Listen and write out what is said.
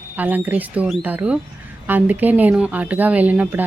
అలంకరిస్తూ ఉంటారు. అందుకే నేను అటుగా వెళ్ళినప్పుడు.